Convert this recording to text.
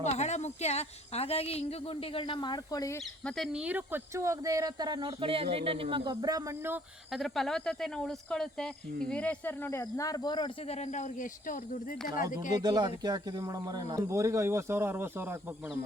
ಬಹಳ ಮುಖ್ಯ. ಹಾಗಾಗಿ ಇಂಗು ಗುಂಡಿಗಳನ್ನ ಮಾಡ್ಕೊಳ್ಳಿ, ಮತ್ತೆ ನೀರು ಕೊಚ್ಚು ಹೋಗದೆ ಇರೋ ತರ ನೋಡ್ಕೊಳ್ಳಿ. ಅದರಿಂದ ನಿಮ್ಮ ಗೊಬ್ಬರ, ಮಣ್ಣು ಅದ್ರ ಫಲವತ್ತತೆನ ಉಳಿಸ್ಕೊಳ್ಳುತ್ತೆ. ಈ ವೀರೇಶ್ ಸರ್ ನೋಡಿ, 16 ಬೋರ್ ಹೊಡ್ಸಿದಾರೆ ಅಂದ್ರೆ ಅವ್ರಿಗೆ ಎಷ್ಟು ಅವ್ರು ದುಡ್ದಿದ್ದೆಲ್ಲ ಅದಕ್ಕೆ. ದುಡ್ಡದೆಲ್ಲ ಅದಕ್ಕೆ ಹಾಕಿದ್ವಿ ಮೇಡಮ್. ಒಂದು ಬೋರಿಗೆ 50,000, 60,000 ಹಾಕ್ಬೇಕು ಮೇಡಮ್.